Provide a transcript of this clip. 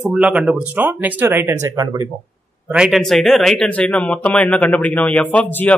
ஃபுல்லா கண்டுபிடிச்சிட்டோம். Next right hand side கண்டுபிடிப்போம். Right hand side நம்ம மொத்தமா என்ன கண்டுபிடிக்கணும்? F of G.